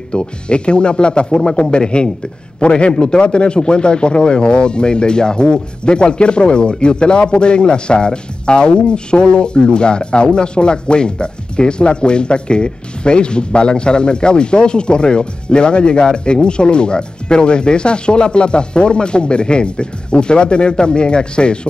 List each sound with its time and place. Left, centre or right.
0.1 s speech: left